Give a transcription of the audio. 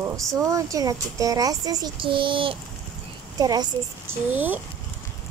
So, jomlah kita rasa sikit. Kita rasa sikit.